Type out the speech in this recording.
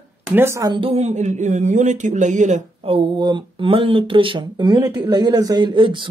ناس عندهم ال immunity قليله أو malnutrition، immunity قليله زي الايدز.